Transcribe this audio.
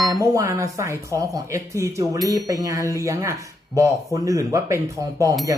เมื่อวานนะใส่ทองของ ST Jewelry ไปงานเลี้ยงอ่ะ บอกคนอื่นว่าเป็นทองปลอมยัง